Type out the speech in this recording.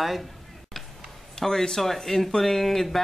Okay, so in putting it back.